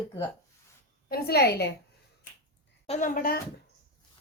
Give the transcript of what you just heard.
എടുക്കുക. മനസ്സിലായില്ലേ? അപ്പം നമ്മുടെ